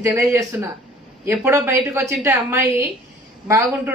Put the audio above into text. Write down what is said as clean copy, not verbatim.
తెలియజేస్తున్నా. ఎప్పుడో బయటకు వచ్చింటే అమ్మాయి బాగుంటు.